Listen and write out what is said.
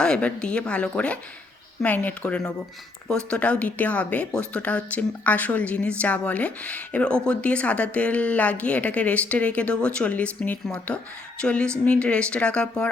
এবার দিয়ে ভালো করে ম্যারিনেট করে নেবো। পোস্তটাও দিতে হবে, পোস্তটা হচ্ছে আসল জিনিস যা বলে। এবার ওপর দিয়ে সাদা তেল লাগিয়ে এটাকে রেস্টে রেখে দেবো 40 মিনিট মতো। 40 মিনিট রেস্টে রাখার পর।